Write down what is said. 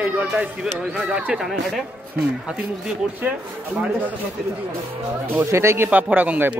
এই জলটা ওইখানে যাচ্ছে চানের ঘাটে, হাতির মুখ দিয়ে পড়ছে। ও সেটাই গিয়ে পাপহরা গঙ্গায়।